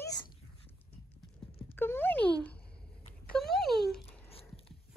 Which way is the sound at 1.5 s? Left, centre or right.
Left.